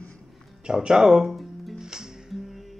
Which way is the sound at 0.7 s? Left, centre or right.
Centre.